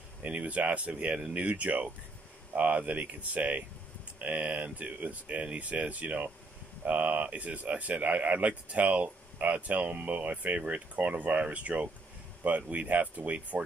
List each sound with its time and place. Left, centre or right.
0.2 s speech: right